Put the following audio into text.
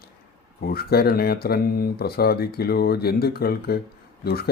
പുഷ്കരനേത്രൻ പ്രസാദിക്കിലോ ജന്തുക്കൾക്ക്.